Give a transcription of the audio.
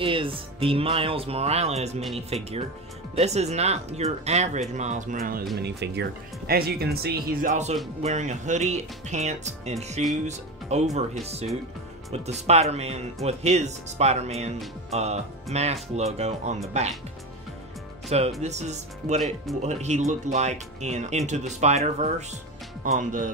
Is the Miles Morales minifigure. This is not your average Miles Morales minifigure. As you can see, he's also wearing a hoodie, pants, and shoes over his suit with his Spider-Man mask logo on the back. So this is what he looked like in Into the Spider-Verse on the